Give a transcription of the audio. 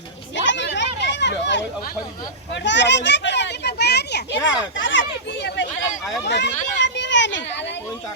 લે, હવે ફરી ગયા. હવે બીક લાગે છે? દીપકભાઈ આર્યા. ક્યાં? આયા જ નથી. બીવે નહીં. કોઈ.